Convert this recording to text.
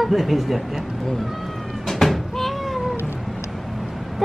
Is that, yeah?